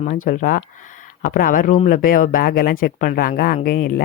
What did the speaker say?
சொல்கிறா. அப்புறம் அவர் ரூமில் போய் அவள் பேக்கெல்லாம் செக் பண்ணுறாங்க, அங்கேயும் இல்லை.